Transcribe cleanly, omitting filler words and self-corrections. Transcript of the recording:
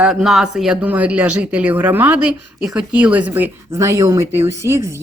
нас, і я думаю, для жителів громади. І хотілося б знайомити усіх з